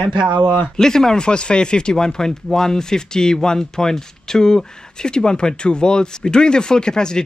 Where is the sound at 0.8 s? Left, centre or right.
Centre.